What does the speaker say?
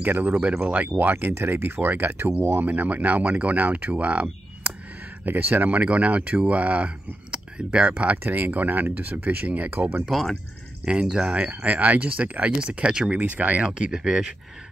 Get a little bit of a light walk in today before I got too warm, and now I'm going to go now to, like I said, I'm going to go now to Barrett Park today and go down and do some fishing at Colburn Pond. And I just a catch and release guy. I don't keep the fish.